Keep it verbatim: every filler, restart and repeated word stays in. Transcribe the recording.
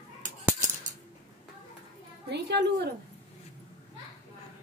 नहीं चालू हो रहा।